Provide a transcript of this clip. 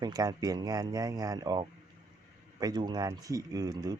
เป็นการเปลี่ยนงานย้ายงานออก ไปดูงานที่อื่นหรือ